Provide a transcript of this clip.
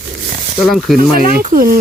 กำลังขึ้นใหม่ กำลังขึ้น